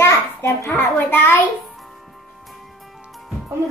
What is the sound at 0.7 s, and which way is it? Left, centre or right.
Speech, left.